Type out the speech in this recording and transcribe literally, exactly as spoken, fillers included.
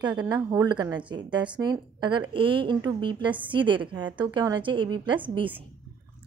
क्या करना, होल्ड करना चाहिए। That's mean अगर a into b plus c दे रखा है तो क्या होना चाहिए, a b plus b c।